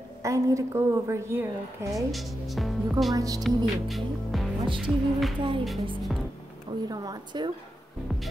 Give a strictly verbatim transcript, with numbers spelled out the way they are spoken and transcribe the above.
I need to go over here, okay? You go watch T V, okay? Watch T V with Daddy for a second. Oh, you don't want to?